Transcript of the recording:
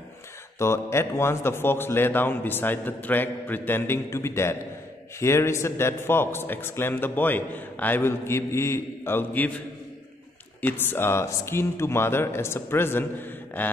To at once the fox lay down beside the track, pretending to be dead. "Here is a dead fox," exclaimed the boy. "I'll give its skin to mother as a present."